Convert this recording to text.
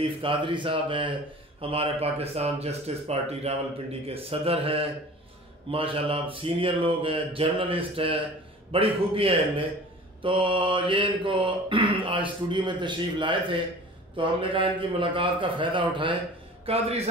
कादरी साहब हैं, हमारे पाकिस्तान जस्टिस पार्टी रावलपिंडी के सदर हैं। माशाल्लाह सीनियर लोग हैं, जर्नलिस्ट हैं, बड़ी खूबी है इनमें। तो ये इनको आज स्टूडियो में तशरीफ़ लाए थे, तो हमने कहा इनकी मुलाकात का फ़ायदा उठाएं। कादरी।